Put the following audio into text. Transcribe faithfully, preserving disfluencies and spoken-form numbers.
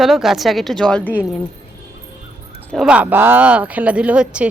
চলো গাছে আগে একটু জল দিয়ে নিই আমি। তো বাবা খেলাধুলো হচ্ছে।